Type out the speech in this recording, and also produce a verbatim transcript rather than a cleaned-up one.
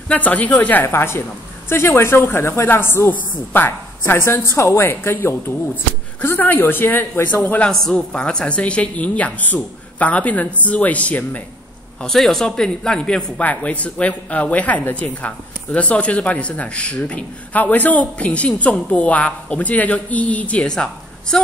那早期科学家也发现哦，这些微生物可能会让食物腐败，产生臭味跟有毒物质。可是当然有些微生物会让食物反而产生一些营养素，反而变成滋味鲜美。好，所以有时候变让你变腐败，维持危呃危害你的健康，有的时候却是帮你生产食品。好，微生物品性众多啊，我们接下来就一一介绍。生。